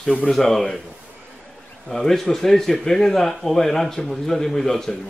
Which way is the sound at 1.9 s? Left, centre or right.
Centre.